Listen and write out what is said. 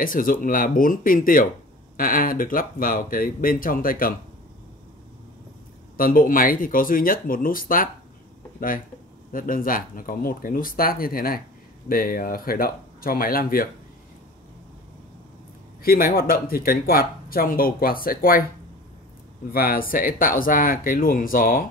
Sử dụng là 4 pin tiểu AA được lắp vào cái bên trong tay cầm. Toàn bộ máy thì có duy nhất một nút start. Đây, rất đơn giản, nó có một cái nút start như thế này để khởi động cho máy làm việc. Khi máy hoạt động thì cánh quạt trong bầu quạt sẽ quay và sẽ tạo ra cái luồng gió.